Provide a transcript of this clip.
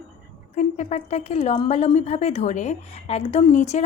Cellophane পেপারটাকে লম্বালম্বিভাবে ধরে একদম নিচের।